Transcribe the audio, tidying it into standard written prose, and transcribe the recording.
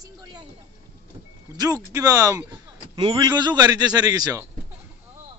Joke কিবা Mobil গজো গাড়ীতে চাৰি গেছ।